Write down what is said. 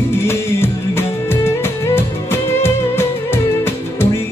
Uning.